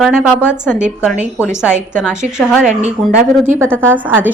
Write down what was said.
करण्याबाबत संदीप कर्णिक, पोलीस आयुक्त, नाशिक शहर यांनी गुंडाविरोधी पथकास आदेश.